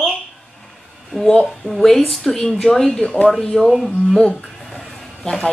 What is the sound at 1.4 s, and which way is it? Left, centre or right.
A woman's voice, centre.